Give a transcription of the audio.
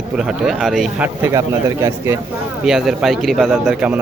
হাটে। আর এই হাট থেকে আপনাদেরকে আজকে পেঁয়াজের পাইকারি বাজার দর কেমন।